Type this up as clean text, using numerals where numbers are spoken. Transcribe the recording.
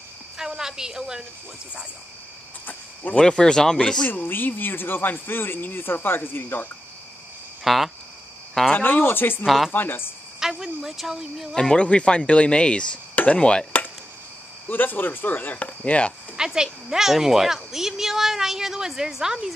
I will not be alone in the woods without y'all. What if we're zombies? What if we leave you to go find food and you need to start a fire because it's getting dark? Huh? Huh? I know you won't chase them to find us. I wouldn't let y'all leave me alone. And what if we find Billy Mays? Then what? Ooh, that's a whole different story right there. Yeah. I'd say, no, you Then what? cannot leave me alone out here in the woods. There's zombies.